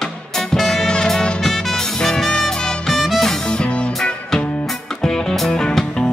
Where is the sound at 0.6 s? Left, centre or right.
Centre.